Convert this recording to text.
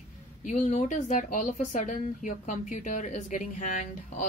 You will notice that all of a sudden your computer is getting hanged.